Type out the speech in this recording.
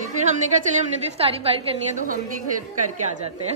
फिर हमने कहा चले हमने भी इफ्तारी बाहर करनी है तो हम भी फिर करके आ जाते हैं।